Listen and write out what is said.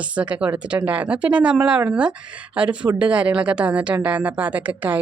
ഡ്രസ്സൊക്കെ കൊടുത്തിട്ടുണ്ടായിരുന്നു. പിന്നെ നമ്മൾ അവിടുന്ന് അവർ ഫുഡ് കാര്യങ്ങളൊക്കെ തന്നിട്ടുണ്ടായിരുന്നു. അപ്പോൾ അതൊക്കെ.